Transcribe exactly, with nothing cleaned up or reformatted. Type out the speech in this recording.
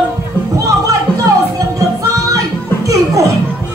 看我的个性就知。奇怪。